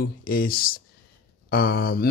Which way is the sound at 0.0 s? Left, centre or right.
Left.